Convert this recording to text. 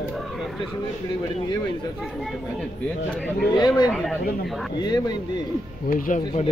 Substation పిడి పడింది. ఏమైంది substation? ఏమైంది? ఏమైంది?